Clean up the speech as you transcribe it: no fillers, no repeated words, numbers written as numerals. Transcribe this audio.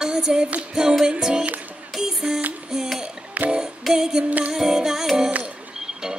어제부터 왠지 이상해. 내게 말해봐요.